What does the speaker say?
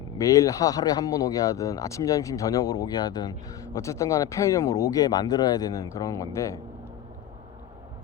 매일 하루에 한 번 오게 하든 아침, 점심, 저녁으로 오게 하든 어쨌든 간에 편의점으로 오게 만들어야 되는 그런 건데.